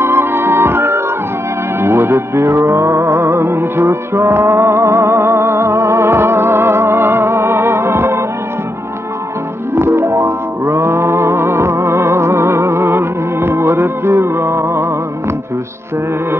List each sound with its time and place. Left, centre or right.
0.0 s music: right
9.8 s music: right